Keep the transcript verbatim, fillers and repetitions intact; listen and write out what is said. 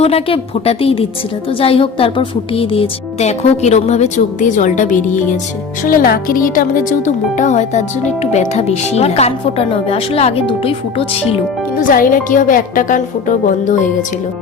ওনাকে ফোটাতেই দিচ্ছে না। তো যাই হোক, তারপর ফুটিয়ে দিয়েছে। দেখো কিরম ভাবে চোখ দিয়ে জলটা বেরিয়ে গেছে। আসলে নাকের ইয়েটা আমাদের যেহেতু মোটা হয়, তার জন্য একটু ব্যথা বেশি। আমার কান ফোটানো হবে। আসলে আগে দুটোই ফুটো ছিল, কিন্তু জানি না কিভাবে একটা কান ফুটো বন্ধ হয়ে গেছিল।